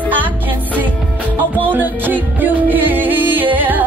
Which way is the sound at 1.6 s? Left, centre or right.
Right.